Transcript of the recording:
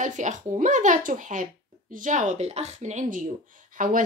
في أخوه: ماذا تحب؟ جاوب الأخ من عند you. حولها.